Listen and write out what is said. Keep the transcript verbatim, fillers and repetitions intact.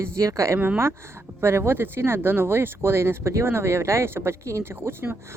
Зірка М М А переводить сина до нової школи і несподівано виявляє, що батьки інших учнів.